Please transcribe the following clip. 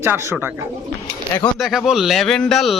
400 টাকা। এখন দেখাবো ল্যাভেন্ডার।